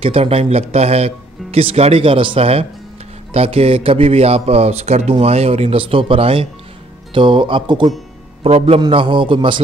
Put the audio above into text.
कितना टाइम लगता है, किस गाड़ी का रास्ता है, ताकि कभी भी आप स्कर्दू आएँ और इन रस्तों पर आएँ तो आपको कोई प्रॉब्लम ना हो, कोई मसला।